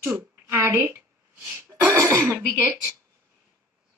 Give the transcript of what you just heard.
2. Add it, we get.